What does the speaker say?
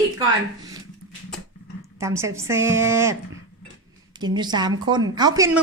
ก่อน ตำแซ่บๆ กินอยู่สามคน เอาพินมึง